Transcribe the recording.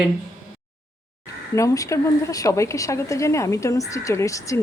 নমস্কার বন্ধুরা, সবাইকে স্বাগত জানিয়ে আমি তনুশ্রী চলে এসেছি।